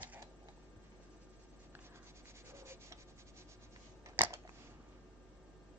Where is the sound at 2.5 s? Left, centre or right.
Right.